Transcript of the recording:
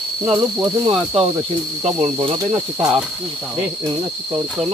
Nó lúc bữa thế mà tao thì xin tao buồn buồn nó bên nó chỉ tao. Đi, nó chỉ tao.